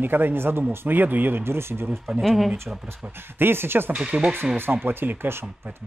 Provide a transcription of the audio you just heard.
Никогда не задумывался. Ну, еду, еду, дерусь и дерусь, понятия не имею, что там происходит. Да, если честно, по кикбоксингу в основном платили кэшем, поэтому.